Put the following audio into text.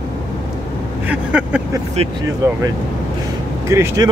Esse X, velho. Cristino.